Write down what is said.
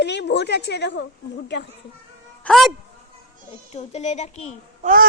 ভূত আছে, দেখো ভূত দেখাচ্ছে। হাট। তো তাহলে এটা কি?